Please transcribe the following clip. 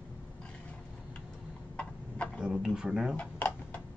That'll do for now.